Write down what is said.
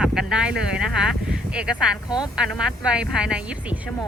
กันได้เลยนะคะ เอกสารครบอนุมัติไวภายใน 24 ชั่วโมง